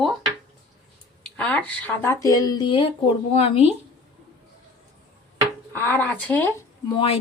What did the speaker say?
আর সাদা তেল দিয়ে করব আমি। আর আছে ময়দা।